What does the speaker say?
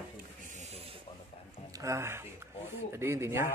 Jadi intinya.